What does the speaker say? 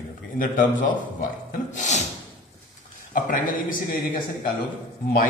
In the terms of y, है ना। अब ट्रायंगल एबीसी का एरिया कैसे निकालोगे?